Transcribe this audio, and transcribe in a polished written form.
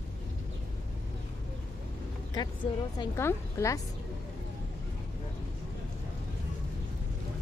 4,50 € glace.